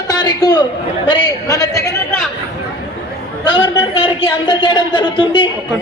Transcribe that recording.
తారీఖు మరి మన జగనన్న గవర్నర్ గారికి అందజేయడం జరుగుతుంది.